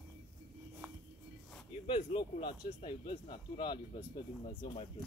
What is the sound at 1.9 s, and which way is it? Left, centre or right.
Speech, left.